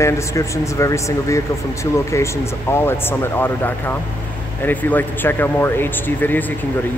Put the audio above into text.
And descriptions of every single vehicle from two locations, all at summitauto.com. And if you'd like to check out more HD videos, you can go to